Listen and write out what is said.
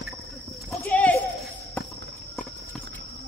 오케이.